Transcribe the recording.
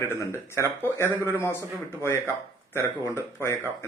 ഇടുന്നുണ്ട്. ചിലപ്പോൾ ഏതെങ്കിലും ഒരു മാസമൊക്കെ വിട്ടുപോയേക്കാം, തിരക്ക് കൊണ്ട് പോയേക്കാം.